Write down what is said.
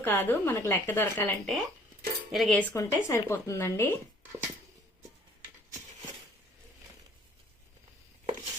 కాదు, మనకు లెక్క దొరకాలంటే ఇలాగ వేసుకుంటే సరిపోతుందండి.